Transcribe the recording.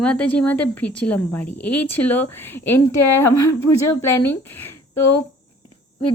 ঝিমাতে ঝিমাতে ফিরছিলাম বাড়ি। এই ছিল এন্টায়ার আমার পুজো প্ল্যানিং। তো।